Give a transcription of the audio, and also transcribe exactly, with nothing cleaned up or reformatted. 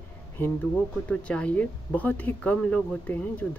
हिंदुओं को तो चाहिए, बहुत ही कम लोग होते हैं जो।